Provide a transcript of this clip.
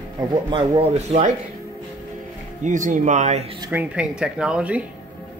Of what my world is like using my screen paint technology.